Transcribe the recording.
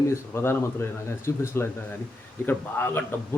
ప్రధానమంత్రులు అయినా కానీ, చీఫ్ మినిస్టర్లు అయినా కానీ ఇక్కడ బాగా డబ్బు.